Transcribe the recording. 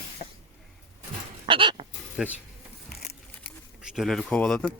Geç. Müşterileri kovaladım.